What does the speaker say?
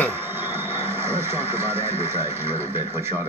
Let's talk about advertising a little bit, which ought